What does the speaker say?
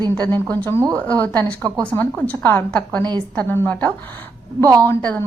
తింటుంది. నేను కొంచెము తనిష్క కోసం అని కొంచెం కారం తక్కువనే ఇస్తాను అనమాట. బాగుంటుంది.